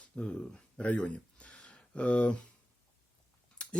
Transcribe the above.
районі.